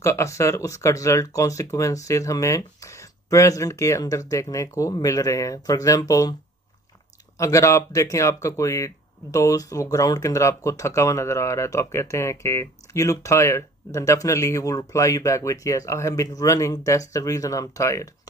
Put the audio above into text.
असर, उसका result, consequences हमें प्रेजेंट के अंदर देखने को मिल रहे हैं। फॉर एग्जांपल, अगर आप देखें आपका कोई दोस्त वो ग्राउंड के अंदर आपको थका हुआ नजर आ रहा है, तो आप कहते हैं कि you look tired, then definitely he will reply you back with yes, I have been running, that's the reason I'm tired.